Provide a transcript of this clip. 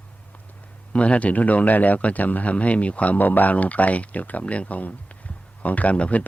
เมื่อถ้าถือธุดงค์ได้แล้วก็จะทำให้มีความเบาบางลงไปเกี่ยวกับเรื่องของการประพฤติ